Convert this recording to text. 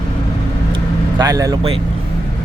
ใช่เลยลูกพี่